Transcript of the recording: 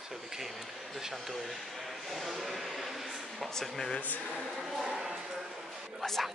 So we came in, the chandelier. Lots of mirrors. We're sat.